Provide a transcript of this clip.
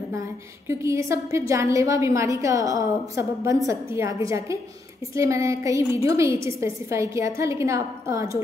करना है, क्योंकि ये सब फिर जानलेवा बीमारी का सबब बन सकती है आगे जाके। इसलिए मैंने कई वीडियो में ये चीज़ स्पेसिफाई किया था, लेकिन आप जो।